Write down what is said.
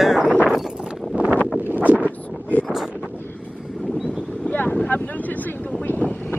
Yeah, I'm noticing the wind.